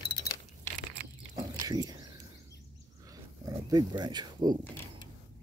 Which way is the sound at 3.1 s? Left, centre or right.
Centre.